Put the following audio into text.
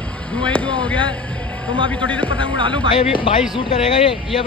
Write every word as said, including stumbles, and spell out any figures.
धुआं ही धुआं हो गया है। तो मैं अभी थोड़ी सी पतंग उड़ा लूँ भाई, अभी भाई शूट करेगा ये ये।